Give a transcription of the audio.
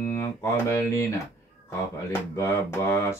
qablina. Qaf alif ba ba.